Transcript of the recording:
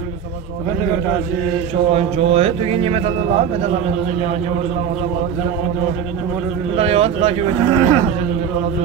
བཀྲ་ཤིས་ཤོག། ཇོ་བོའི་དུས་ཀྱི་ཉི་མའི་མཐའ་དག་ལ། ཕན་བདེ་བླ་མེད་དུ་ཡང་སྐྱེ་བོ་རིགས་ལ་ངོ་མཚར་བ་དེ་ལྟར་ཡང་དེ་དག་ཞུ་བའི་ཕྱིར།